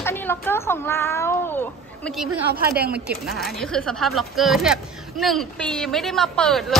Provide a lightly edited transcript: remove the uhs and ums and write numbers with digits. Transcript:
อันนี้ล็อกเกอร์ของเรา เมื่อกี้เพิ่งเอาผ้าแดงมาเก็บนะคะ อันนี้คือสภาพล็อกเกอร์ที่แบบ1 ปีไม่ได้มาเปิดเลย